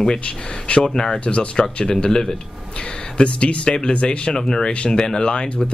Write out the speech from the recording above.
Which short narratives are structured and delivered. This destabilization of narration then aligns with